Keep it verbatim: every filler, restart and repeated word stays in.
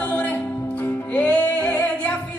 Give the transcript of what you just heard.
E di